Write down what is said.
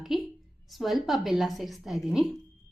ಸ್ವಲ್ಪ ಬೆಲ್ಲ ಸೇರಿಸ್ತಾ ಇದ್ದೀನಿ.